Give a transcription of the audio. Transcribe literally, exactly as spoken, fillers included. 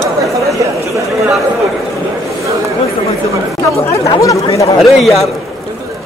अरे यार।